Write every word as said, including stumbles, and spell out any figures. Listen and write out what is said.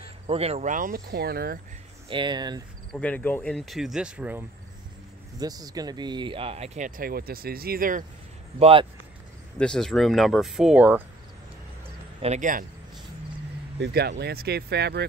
We're gonna round the corner and we're gonna go into this room. This is gonna be, uh, I can't tell you what this is either, but this is room number four. And again, we've got landscape fabric.